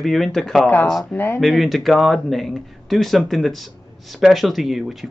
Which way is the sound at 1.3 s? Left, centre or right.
Centre.